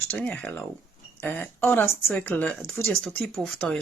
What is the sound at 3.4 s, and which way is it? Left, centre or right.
Speech, centre.